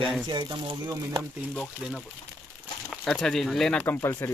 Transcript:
Fancy item होगी वो minimum 3 box लेना पड़ेगा। अच्छा जी, लेना कंपलसरी।